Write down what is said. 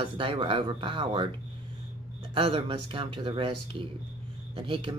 They were overpowered, the other must come to the rescue. Then he